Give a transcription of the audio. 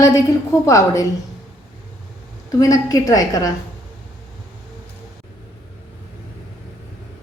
देखील खूप आवडेल. तुम्ही नक्की ट्राय करा.